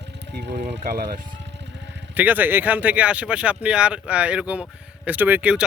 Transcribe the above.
কি পরিমাণ কালার আসছে। ঠিক আছে, এখান থেকে আশেপাশে আপনি আর এরকম স্ট্রবেরি কেউ।